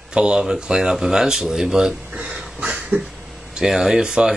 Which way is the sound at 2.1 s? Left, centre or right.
Right.